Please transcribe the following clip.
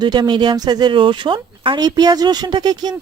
দুইটা মিডিয়াম সাইজের রসুন। আর এই পেঁয়াজ রসুনটাকে কিন্তু